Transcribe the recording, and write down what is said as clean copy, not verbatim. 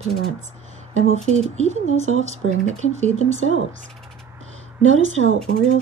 Parents and will feed even those offspring that can feed themselves. Notice how Oriole.